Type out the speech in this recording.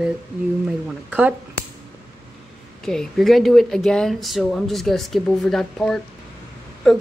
You might want to cut. Okay, you're gonna do it again, so I'm just gonna skip over that part.